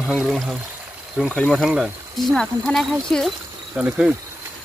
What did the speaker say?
रोंहां रोंहां रोंखायो माथो आंलाय। बिमा खोन्थानायखायसो। जालायखो।